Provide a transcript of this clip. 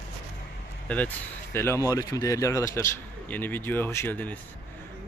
Evet, selamun aleyküm değerli arkadaşlar. Yeni videoya hoş geldiniz.